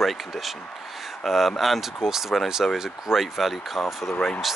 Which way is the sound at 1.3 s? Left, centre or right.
Centre.